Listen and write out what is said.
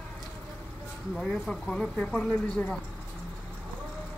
लाइए तब खोले, पेपर ले लीजिएगा।